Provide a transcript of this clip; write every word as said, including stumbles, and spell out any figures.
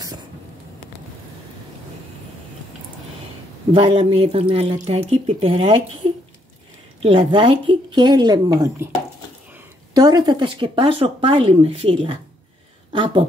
Βάλαμε, είπαμε, αλατάκι, πιπεράκι, λαδάκι και λεμόνι. Τώρα θα τα σκεπάσω πάλι με φύλλα από